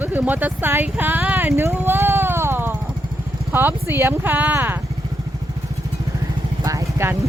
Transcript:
ก็คือมอเตอร์ไซค์ค่ะนูโว พร้อมเสียมค่ะ ไปกัน